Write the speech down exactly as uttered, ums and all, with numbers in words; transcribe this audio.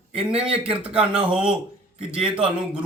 اینے وی کرت نہ ہووو کہ جے تہانوں گرو۔